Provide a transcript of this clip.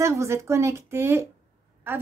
Vous êtes connecté.